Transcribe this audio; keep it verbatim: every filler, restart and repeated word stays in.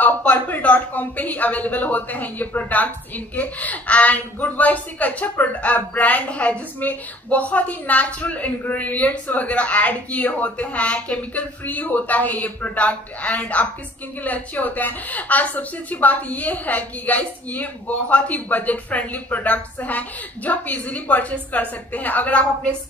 Purple dot com पे ही available होते हैं ये प्रोडक्ट्स इनके। And good vibes एक अच्छा ब्रांड है जिसमें बहुत ही नेचुरल इंग्रेडिएंट्स वगैरह ऐड किए होते हैं, केमिकल फ्री होता है ये प्रोडक्ट एंड आपकी स्किन के लिए अच्छे होते हैं। एंड सबसे अच्छी बात ये है कि गाइस ये बहुत ही budget friendly products हैं जो आप इजीली परचेस कर सकते हैं। अगर आप अपने